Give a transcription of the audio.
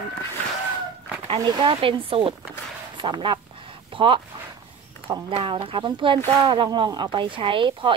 อันนี้ก็เป็นสูตรสำหรับเพาะ ของดาวนะคะ เพื่อนๆก็ลองเอาไปใช้เพาะ